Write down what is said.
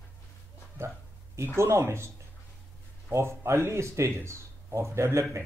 The economist of early stages of development.